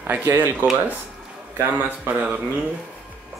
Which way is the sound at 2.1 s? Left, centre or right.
Right.